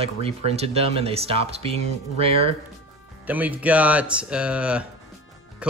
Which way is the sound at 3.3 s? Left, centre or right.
Centre.